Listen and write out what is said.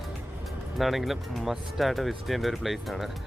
എന്നാണെങ്കിലും മസ്റ്റായിട്ട് വിസിറ്റ് ചെയ്യേണ്ട ഒരു പ്ലേസാണ്.